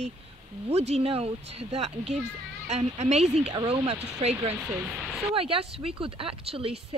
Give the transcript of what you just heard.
Woody note that gives an amazing aroma to fragrances. So I guess we could actually say